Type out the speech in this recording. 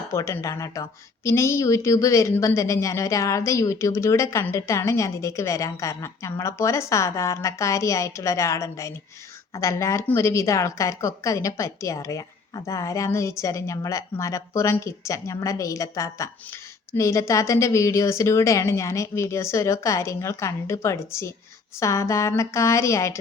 Support ഉണ്ടാവണം കേട്ടോ. പിന്നെ ഈ യൂട്യൂബ് വരുമ്പം തന്നെ ഞാൻ ഒരാളുടെ യൂട്യൂബിലൂടെ കണ്ടിട്ടാണ് ഞാൻ ഇതിലേക്ക് വരാൻ കാരണം. നമ്മളെപ്പോലെ സാധാരണക്കാരിയായിട്ടുള്ള ഒരാളുണ്ടായിനി. അതെല്ലാവർക്കും ഒരുവിധ ആൾക്കാർക്കൊക്കെ അതിനെ പറ്റി അറിയാം. അതാരാന്ന് ചോദിച്ചാൽ നമ്മളെ മലപ്പുറം കിച്ചൺ, നമ്മളെ ലൈലത്താത്ത. ലൈലത്താത്തന്റെ വീഡിയോസിലൂടെയാണ് ഞാൻ വീഡിയോസ് ഓരോ കാര്യങ്ങൾ കണ്ട് പഠിച്ച് സാധാരണക്കാരിയായിട്ട്.